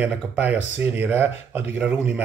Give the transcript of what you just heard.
Érnek a pálya szélére, addigra Rooney már